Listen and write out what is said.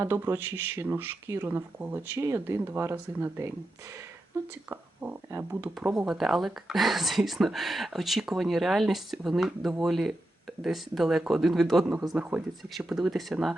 Добре очищену шкіру навколо очей один-два рази на день. Ну, цікаво, буду пробувати, але, звісно, очікування і реальність, вони доволі десь далеко один від одного знаходяться. Якщо подивитися на